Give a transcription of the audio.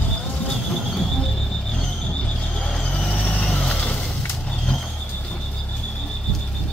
(no speech)